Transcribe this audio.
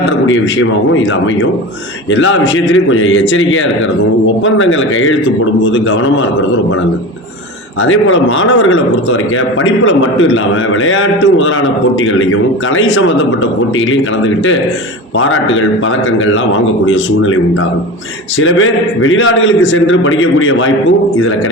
கூடிய விஷயமாகவும் இது அமையும். எல்லா விஷயத்திலையும் கொஞ்சம் எச்சரிக்கையாக இருக்கிறதும், ஒப்பந்தங்களை கையெழுத்து போடும்போது கவனமாக இருக்கிறதும் ரொம்ப நல்லது. அதே போல் மாணவர்களை பொறுத்த வரைக்கும் படிப்பில் மட்டும் இல்லாமல் விளையாட்டு முதலான போட்டிகள்லையும் கலை சம்மந்தப்பட்ட போட்டிகளையும் கலந்துக்கிட்டு பாராட்டுகள், பதக்கங்கள்லாம் வாங்கக்கூடிய சூழ்நிலை உண்டாகும். சில பேர் வெளிநாடுகளுக்கு சென்று படிக்கக்கூடிய வாய்ப்பும் இதில்.